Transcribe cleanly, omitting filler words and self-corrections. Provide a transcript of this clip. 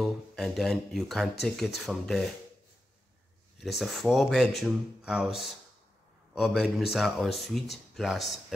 And then you can take it from there. It is a 4-bedroom house. All bedrooms are en suite plus a